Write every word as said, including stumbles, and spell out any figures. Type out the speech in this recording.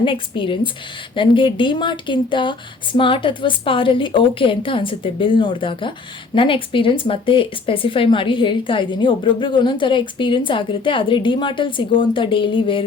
ನನ್ನ ಎಕ್ಸ್ಪೀರಿಯನ್ಸ್ ನನಗೆ ಡಿಮಾರ್ಟ್ಗಿಂತ ಸ್ಮಾರ್ಟ್ ಅಥವಾ ಸ್ಪಾರಲ್ಲಿ ಓಕೆ ಅಂತ ಅನಿಸುತ್ತೆ ಬಿಲ್ ನೋಡಿದಾಗ. ನನ್ನ ಎಕ್ಸ್ಪೀರಿಯನ್ಸ್ ಮತ್ತೆ ಸ್ಪೆಸಿಫೈ ಮಾಡಿ ಹೇಳ್ತಾ ಇದ್ದೀನಿ. ಒಬ್ರೊಬ್ರಿಗೆ ಒಂದೊಂದು ಥರ ಎಕ್ಸ್ಪೀರಿಯನ್ಸ್ ಆಗಿರುತ್ತೆ. ಆದರೆ ಡಿಮಾರ್ಟಲ್ಲಿ ಸಿಗುವಂಥ ಡೈಲಿ ವೇರ್.